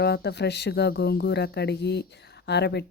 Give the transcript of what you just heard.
తర్వాత ఫ్రెష్గా గోంగూర కడిగి ఆరబెట్టి.